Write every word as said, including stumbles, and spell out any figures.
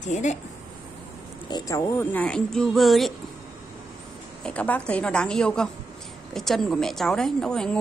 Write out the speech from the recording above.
Thế đấy. Mẹ cháu là anh YouTuber đấy. Đấy, các bác thấy nó đáng yêu không? Cái chân của mẹ cháu đấy, nó phải ngồi.